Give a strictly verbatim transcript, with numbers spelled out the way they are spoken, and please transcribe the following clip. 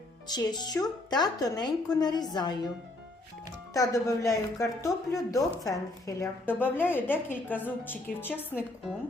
Чищу та тоненько нарізаю. Та додаю картоплю до фенхеля. Добавляю декілька зубчиків часнику.